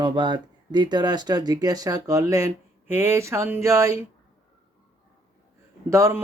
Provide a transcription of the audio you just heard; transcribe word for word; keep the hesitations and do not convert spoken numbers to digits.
অনুবাদ। ধৃতরাষ্ট্র জিজ্ঞাসা করলেন, হে সঞ্জয়, ধর্ম।